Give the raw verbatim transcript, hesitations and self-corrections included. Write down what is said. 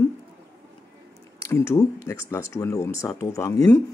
Into x plus two an lo awm sa to wangin.